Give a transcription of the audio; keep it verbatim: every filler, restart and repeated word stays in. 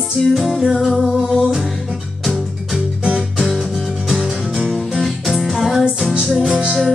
To know. It's ours to treasure.